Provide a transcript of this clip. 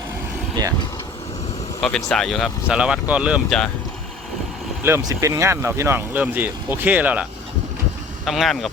เนี่ย ก็เป็นสายอยู่ครับ สารวัตรก็เริ่มสิเป็นงานแล้วพี่น้องเริ่มสิโอเคแล้วล่ะ ทำงานกับ